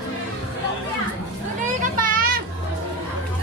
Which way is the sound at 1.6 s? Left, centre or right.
Right.